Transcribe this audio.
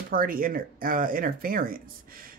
Party interference.